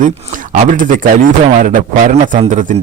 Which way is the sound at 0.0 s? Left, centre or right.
Right.